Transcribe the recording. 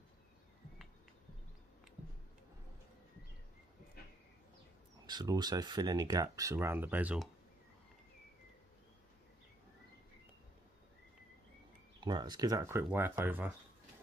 This will also fill any gaps around the bezel. Right, let's give that a quick wipe over.